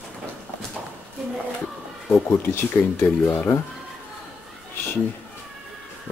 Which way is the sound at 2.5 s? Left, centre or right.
Left.